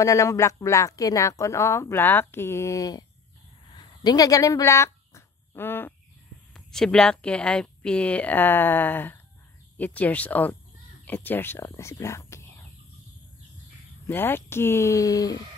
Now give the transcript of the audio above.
Na ng Black Blackie na ako, oh, Blackie. Din ka galing Black. Si Blackie ay 8 years old. 8 years old na si Blackie. Blackie.